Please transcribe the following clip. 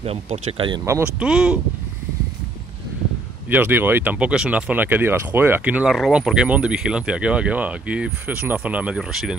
Mira, un Porsche Cayenne. ¡Vamos tú! Ya os digo, tampoco es una zona que digas, joder, aquí no la roban porque hay un montón de vigilancia. ¿Qué va, qué va? Aquí es una zona medio residencial.